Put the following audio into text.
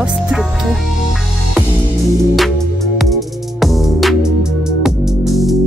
Struki.